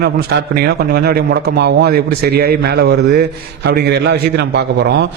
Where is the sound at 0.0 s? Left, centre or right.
Right.